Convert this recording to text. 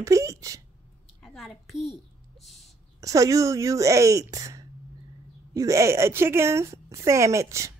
Peach? I got a peach. So you ate a chicken sandwich.